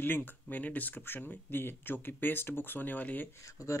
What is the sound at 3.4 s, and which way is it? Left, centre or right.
Speech, left.